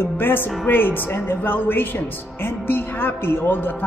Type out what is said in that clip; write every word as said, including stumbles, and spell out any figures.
The best grades and evaluations, and be happy all the time.